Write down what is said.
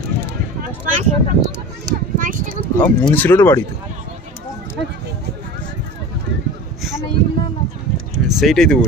হ্যাঁ, মুন্সি রোডের বাড়ি তো, সেইটাই তো।